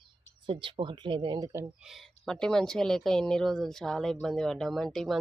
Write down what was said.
చచ్చిపోవట్లేదు. ఎందుకంటే మట్టి మంచిగా లేక ఎన్ని రోజులు చాలా ఇబ్బంది పడ్డాం. మట్టి.